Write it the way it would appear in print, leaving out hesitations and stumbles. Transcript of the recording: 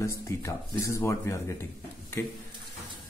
Plus theta. This is what we are getting. Okay.